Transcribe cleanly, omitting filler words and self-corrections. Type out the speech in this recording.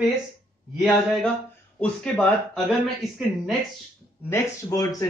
Space ये आ जाएगा। उसके बाद अगर मैं इसके नेक्स्ट वर्ड से।